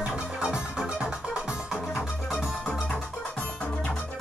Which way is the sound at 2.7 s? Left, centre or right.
Left.